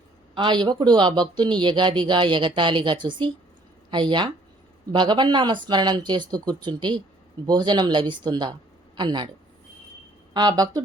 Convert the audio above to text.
ఆ యువకుడు ఆ భక్తుని ఎగాదిగా ఎగతాళిగా చూసి, అయ్యా, భగవన్నామ స్మరణం చేస్తూ కూర్చుంటే భోజనం లభిస్తుందా అన్నాడు. ఆ భక్తుడు.